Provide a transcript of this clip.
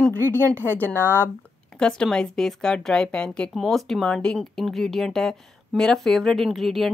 Ingredient है जनाब customise base का dry pancake, most demanding ingredient है, मेरा फेवरेट इंग्रेडिएंट।